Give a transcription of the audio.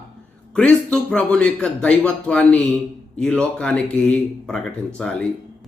క్రీస్తు ప్రభుని యొక్క దైవత్వాన్ని ఈ లోకానికి ప్రకటించాలి.